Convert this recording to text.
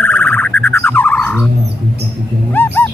Ya, sudah.